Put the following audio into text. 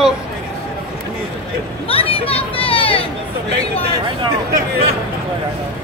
Money Muffin! There you are.